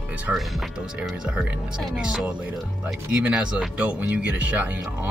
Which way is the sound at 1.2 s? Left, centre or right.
Centre.